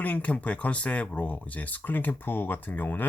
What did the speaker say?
캠프의 컨셉으로 이제 스쿨링 캠프 같은 경우는